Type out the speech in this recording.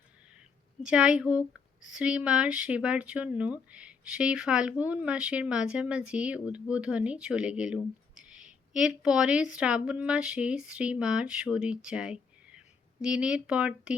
যাই হোক, শ্রীমার সেবার জন্য সেই ফাল্গুন মাসের মাঝামাঝি উদ্বোধনে চলে গেলুম। এর পরে শ্রাবণ মাসে শ্রীমার শরীর যায়। দিনের পর দিন।